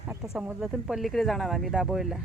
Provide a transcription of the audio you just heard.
आता समुद्रातून पलीकडे जाणार आम्ही दाभोळला.